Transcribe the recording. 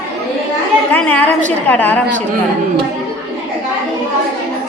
काय नाही, आरामशीर काढा, आरामशीर काढा.